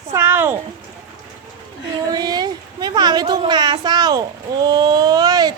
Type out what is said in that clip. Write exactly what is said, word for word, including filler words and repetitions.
เศร้า อุ้ยไม่พาไปทุ่งนาเศร้า โอ้ย